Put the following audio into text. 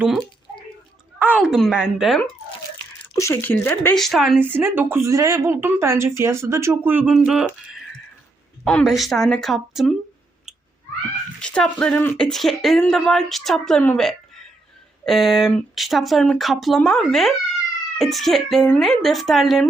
Aldım ben de. Bu şekilde 5 tanesini 9 liraya buldum. Bence fiyatı da çok uygundu. 15 tane kaptım. Kitaplarım, etiketlerim de var. Kitaplarımı kaplama ve etiketlerini defterlerimi.